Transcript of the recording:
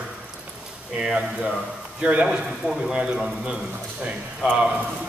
And Jerry, that was before we landed on the moon, I think.